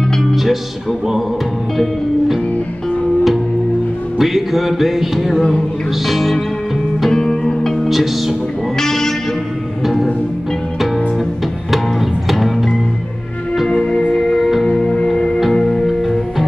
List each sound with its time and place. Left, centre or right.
0.1 s music: centre
1.8 s music: centre
4.2 s music: centre
7.1 s music: centre
7.9 s music: centre
8.7 s music: centre
11.7 s music: centre
14.1 s music: centre
14.7 s music: left